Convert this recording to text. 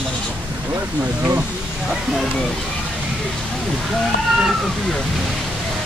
Where's my dog? That's my dog.